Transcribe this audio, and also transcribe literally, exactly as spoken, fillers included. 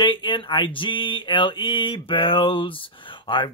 J N I G L E bells. I've